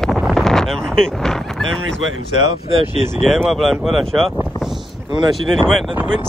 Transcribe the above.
Emery's wet himself. There she is again. Well done, well done, Shah. Oh no, she nearly went. The wind.